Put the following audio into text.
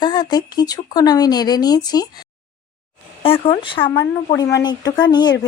হাতে কিছুক্ষণ আমি নেড়ে নিয়েছি। এখন সামান্য পরিমাণে একটুখানি এর।